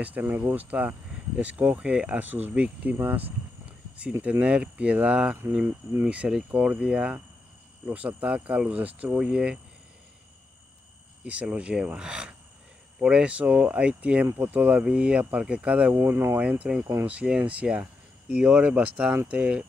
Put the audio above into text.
Este me gusta, escoge a sus víctimas sin tener piedad ni misericordia, los ataca, los destruye y se los lleva. Por eso hay tiempo todavía para que cada uno entre en conciencia y ore bastante.